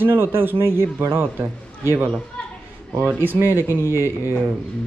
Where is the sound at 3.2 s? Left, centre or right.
Right.